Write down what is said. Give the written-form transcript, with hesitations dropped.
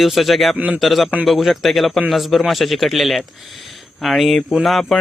दिवसाच्या गॅप नंतरच आपण बघू शकता की याला 50 भर माशा चिकटलेल्या आहेत. आणि पुन्हा आपण.